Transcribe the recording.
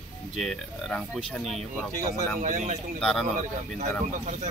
Je rang puisa ni borok tongmani ang bini dara no rwkha, bini dara mo.